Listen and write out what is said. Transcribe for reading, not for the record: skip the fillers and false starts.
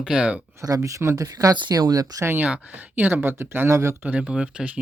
Mogę zrobić modyfikacje, ulepszenia i roboty planowe, które były wcześniej.